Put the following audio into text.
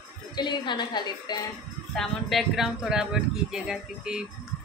तो चलिए खाना खा लेते हैं। सामान बैकग्राउंड थोड़ा अवॉइड कीजिएगा क्योंकि।